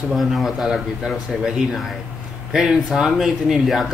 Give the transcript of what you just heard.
सुब्हानहू व तआला की तरफ से वही ना आए, फिर इंसान में इतनी लियाकत।